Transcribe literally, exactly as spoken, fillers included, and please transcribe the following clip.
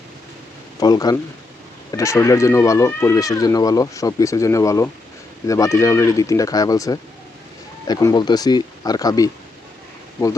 ফল খান, এটা শরীরের জন্য ভালো, পরিবেশের জন্য ভালো, সব কিছুর জন্য ভালো। যে বাতিজা অলরেডি দুই তিনটা খায়া ফেলছে, এখন বলতেছি আর খাবি? বলতে।